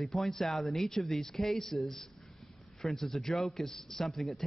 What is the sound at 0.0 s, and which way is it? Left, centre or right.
A man's voice, centre.